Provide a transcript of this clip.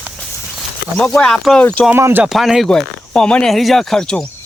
આમાં કોઈ આપણો ચોમામ જફા નહીં કોઈ, આમાં નેહરી જાય ખર્ચો.